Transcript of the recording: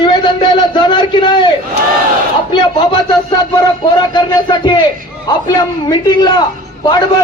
निवेदन द्यायला जाणार की नाही? आपल्या बाबाचा सातबारा कोरा करण्यासाठी आपल्या मिटिंगला पाठबळ.